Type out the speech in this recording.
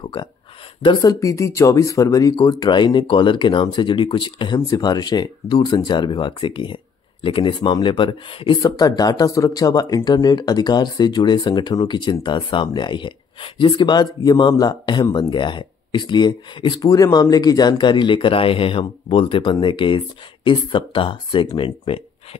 होगा। दरअसल बीती 24 फरवरी को ट्राई ने कॉलर के नाम से जुड़ी कुछ अहम सिफारिशें दूरसंचार विभाग से की हैं, लेकिन इस मामले पर इस सप्ताह डाटा सुरक्षा व इंटरनेट अधिकार से जुड़े संगठनों की चिंता सामने आई है, जिसके बाद ये मामला अहम बन गया है। इसलिए इस पूरे मामले की जानकारी लेकर आए हैं हम बोलते पन्ने के इस सप्ताह सेगमेंट में।